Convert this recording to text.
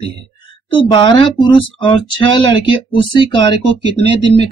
हैं। तो 12 पुरुष और 6 लड़के उसी कार्य को कितने दिन में